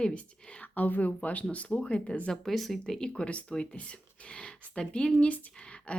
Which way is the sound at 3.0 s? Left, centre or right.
Centre.